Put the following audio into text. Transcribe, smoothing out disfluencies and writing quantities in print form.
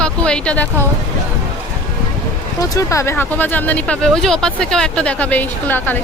কাকু এইটা দেখাও, প্রচুর পাবে, হাকোবা জামদানি পাবে। ওই যে ওপাশ থেকেও একটা দেখাবে এই।